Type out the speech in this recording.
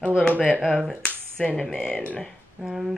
A little bit of cinnamon. I'm